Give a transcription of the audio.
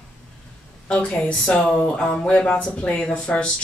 Okay, so we're about to play the first